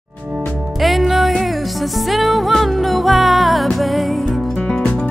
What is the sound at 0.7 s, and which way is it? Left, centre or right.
Music, centre.